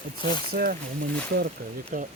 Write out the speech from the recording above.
Це все гуманітарка, яка